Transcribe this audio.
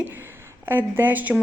Дещо.